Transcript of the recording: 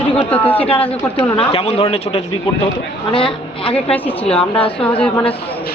করতে হতো, সেটা আর আজকে করতে হলো না। কেমন ধরনের ছোটাছুটি করতে হতো? মানে আগে ক্রাইসিস ছিল, আমরা সহজে মানে।